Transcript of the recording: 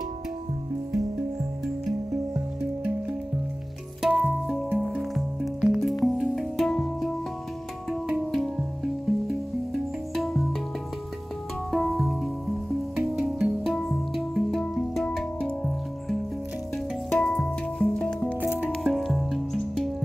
(no speech)